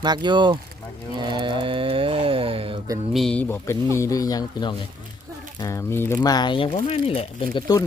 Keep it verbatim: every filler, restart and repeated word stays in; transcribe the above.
มักอยู่ มักอยู่ เออเป็นหมีบ่เป็นหมีหรืออิหยังพี่น้องเอ้ย อ่ามีหรือมาอิหยังประมาณนี้แหละเป็นการ์ตูน.